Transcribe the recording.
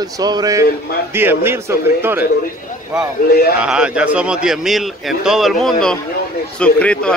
Sobre 10.000 suscriptores. Wow. Ajá, ya somos 10.000 en todo el mundo suscritos.